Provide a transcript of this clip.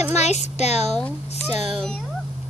My spell, so.